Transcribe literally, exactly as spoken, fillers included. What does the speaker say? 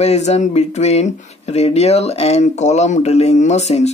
Comparison between radial and column drilling machines.